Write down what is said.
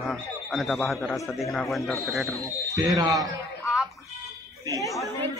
हाँ, अन्यथा बाहर का रास्ता देखना होगा इंदौर के रेडर को। 13-30।